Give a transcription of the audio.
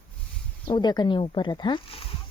उद्या का नेऊ परत. हा.